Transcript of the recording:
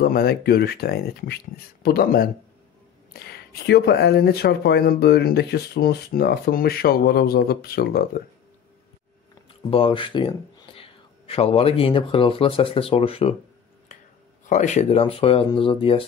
Mənə görüş təyin etmişdiniz. Bu da mən. Styopa əlini çarpayının böyründəki stulun üstünə atılmış şalvara uzadıb pıçıldadı. Bağışlayın. Şalvarı geyinib xırıltılı səslə soruşdu. Xahiş edirəm soyadınızı deyəsiniz.